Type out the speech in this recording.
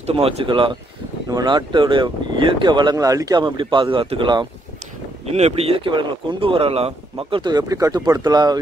சுத்தமாக வச்சுக்கலாம், நம்ம நாட்டோடைய இயற்கை வளங்களை அழிக்காமல் எப்படி பாதுகாத்துக்கலாம், இன்னும் எப்படி இயற்கை வளங்களை கொண்டு வரலாம், மக்கள் தொகை எப்படி கட்டுப்படுத்தலாம்.